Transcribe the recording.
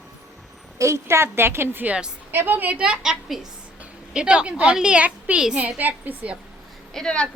এইটা দেখেন ভিউয়ার্স, এবং এটা এক পিস। এটা কিন্তু অনলি এক পিস। হ্যাঁ, এটা এক পিসই আপু। এটা।